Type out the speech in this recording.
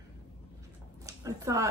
I thought